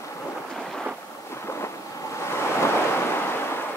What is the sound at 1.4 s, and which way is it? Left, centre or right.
Waves, left.